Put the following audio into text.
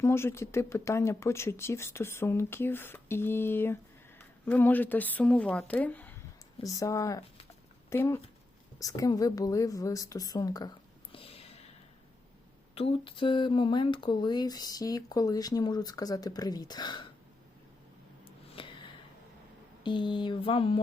Можуть іти питання почуттів, стосунків, і ви можете сумувати за тим, з ким ви були в стосунках. Тут момент, коли всі колишні можуть сказати привіт. І вам